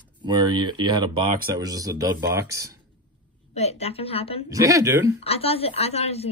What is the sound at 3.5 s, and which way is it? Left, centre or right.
Speech, left.